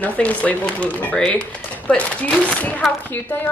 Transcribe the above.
Nothing's labeled gluten-free. But do you see how cute they are?